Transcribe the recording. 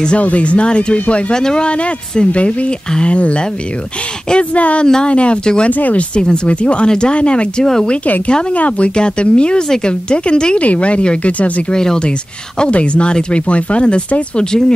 Oldies 93.5, the Ronettes, and Baby, I Love You. It's now 9 after 1. Taylor Stevens with you on a dynamic duo weekend. Coming up, we got the music of Dick and Dee Dee right here at Good Times and Great Oldies. Oldies 93.5 and the Statesville Junior.